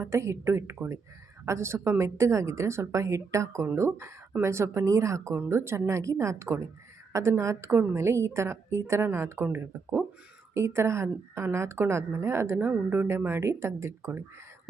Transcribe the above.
ಮತ್ತು ಹಿಟ್ಟು ಇಟ್ಕೊಳ್ಳಿ. ಅದು ಸ್ವಲ್ಪ ಮೆತ್ತಗಾಗಿದ್ದರೆ ಸ್ವಲ್ಪ ಹಿಟ್ಟು ಹಾಕ್ಕೊಂಡು ಆಮೇಲೆ ಸ್ವಲ್ಪ ನೀರು ಹಾಕ್ಕೊಂಡು ಚೆನ್ನಾಗಿ ನಾದ್ಕೊಳ್ಳಿ. ಅದು ನಾದ್ಕೊಂಡ್ಮೇಲೆ ಈ ಥರ ನಾದ್ಕೊಂಡಿರಬೇಕು. ಈ ಥರ ನಾದ್ಕೊಂಡಾದಮೇಲೆ ಅದನ್ನು ಉಂಡುಂಡೆ ಮಾಡಿ ತೆಗ್ದಿಟ್ಕೊಳ್ಳಿ.